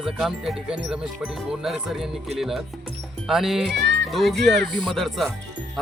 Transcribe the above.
काम त्या ठिकाणी रमेश पाटील बोलणारे सर यांनी केलेलं आहे. आणि दोघी अरबी मदरसा.